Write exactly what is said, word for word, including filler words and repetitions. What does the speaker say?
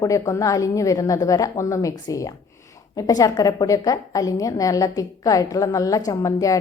പൊടിയൊക്കെ ഒന്ന് അലിഞ്ഞ് വരുന്നത് വരെ ഒന്ന് മിക്സ് ചെയ്യാം. ഇപ്പോൾ ശർക്കരപ്പൊടിയൊക്കെ അലിഞ്ഞ് നല്ല തിക്കായിട്ടുള്ള നല്ല ചമ്മന്തി.